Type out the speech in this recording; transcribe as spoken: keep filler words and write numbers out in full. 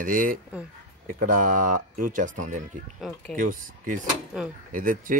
ఇది ఇక్కడ యూజ్ చేస్తాం దీనికి. Okay. Cues keys ఇది వచ్చి.